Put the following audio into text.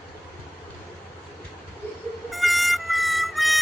(no speech)